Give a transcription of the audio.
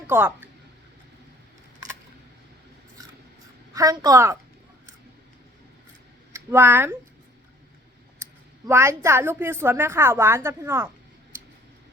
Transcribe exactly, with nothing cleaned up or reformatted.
กรอบ แห้งกรอบ หวาน หวานจ้ะลูกพี่สวนแม่ค่ะ หวานจ้ะพี่น้อง